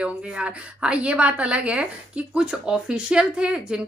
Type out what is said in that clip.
होंगे यार। हाँ, ये बात अलग है कि कुछ ऑफिशियल थे।